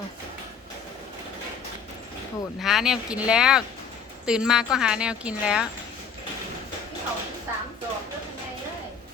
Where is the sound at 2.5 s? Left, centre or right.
Centre.